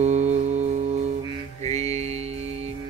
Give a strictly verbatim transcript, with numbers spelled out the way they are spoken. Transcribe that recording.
ॐ ह्रीं।